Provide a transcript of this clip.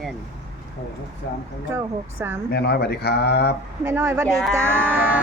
963 963 แม่น้อยสวัสดีครับ แม่น้อยหวัดดีจ้า